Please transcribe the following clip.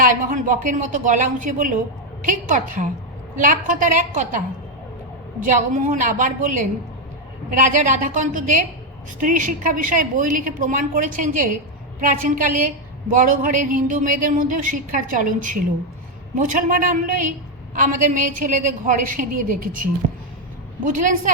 রায়মোহন বকের মতো গলা উঁচিয়ে বলল, ঠিক কথা, লাভ কথার এক কথা। জগমোহন আবার বললেন, রাজা রাধাকান্ত দেব স্ত্রী শিক্ষা বিষয়ে বই লিখে প্রমাণ করেছেন যে প্রাচীনকালে বড় ঘরের হিন্দু মেয়েদের মধ্যেও শিক্ষার চলন ছিল। মুসলমান আমলেই আমাদের মেয়ে ছেলেদের ঘরে সেঁধিয়ে দেখেছি। বুঝলেন স্যার?